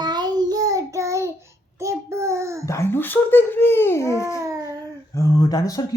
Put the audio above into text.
Dinosaur দেখবে? Dinosaur.